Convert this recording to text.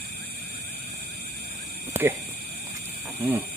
Oke.